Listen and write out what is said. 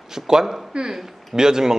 습관? 응. 미아진만.